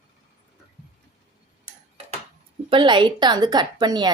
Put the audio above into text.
இப்போ லைட்டாக வந்து கட் பண்ணியாச்சு.